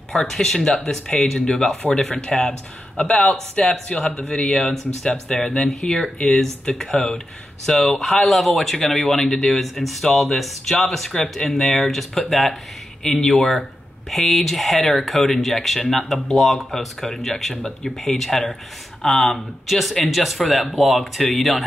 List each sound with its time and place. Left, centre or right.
0.1 s speech: centre
4.2 s speech: left
4.5 s speech: centre